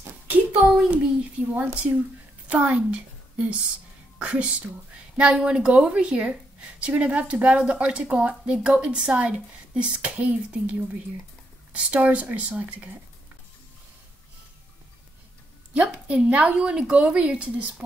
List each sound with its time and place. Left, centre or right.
0.6 s a sound: centre
1.5 s a woman's voice: right
15.7 s a woman's voice: centre